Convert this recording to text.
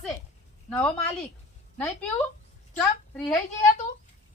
છે નવો માલિક. નહીં પીવું? ચમ રિહાઈ જઈએ તું?